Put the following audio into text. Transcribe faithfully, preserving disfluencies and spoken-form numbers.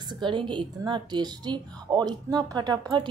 करेंगे, इतना टेस्टी और इतना फटाफट।